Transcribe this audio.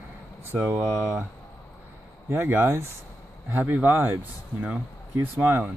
So, yeah, guys, happy vibes, you know, keep smiling.